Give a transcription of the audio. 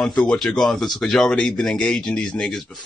Through what you're going through because you already been engaging these niggas before.